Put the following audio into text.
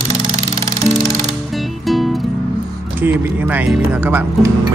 Khi bị cái này bây giờ các bạn cùng.